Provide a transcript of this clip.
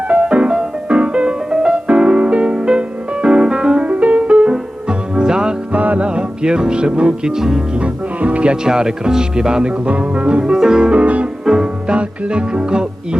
Zachwala pierwsze bukieciki, kwiaciarek rozśpiewany głos. Tak lekko i